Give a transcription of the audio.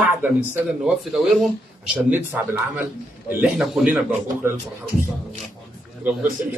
من السادة النواب في دوائرهم عشان ندفع بالعمل اللي إحنا كلنا بنرجوه خلال المرحلة المستقبلية. ربنا.